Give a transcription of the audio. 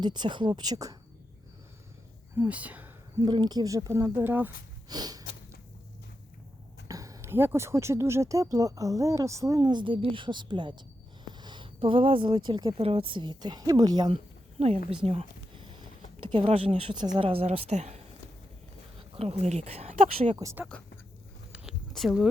Це хлопчик. Ось, бруньки вже понабирав. Якось хоч і дуже тепло, але рослини здебільшого сплять. Повилазили тільки первоцвіти. І бур'ян. Ну, як без нього. Таке враження, що це зараза росте круглий рік. Так що якось так. Цілую.